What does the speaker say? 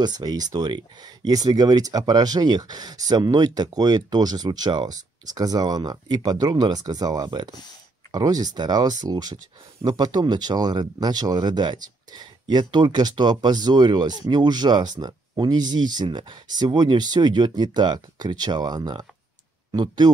Своей историей. «Если говорить о поражениях, со мной такое тоже случалось», — сказала она и подробно рассказала об этом. Рози старалась слушать, но потом начала рыдать. «Я только что опозорилась, мне ужасно, унизительно, сегодня все идет не так», — кричала она. «Но ты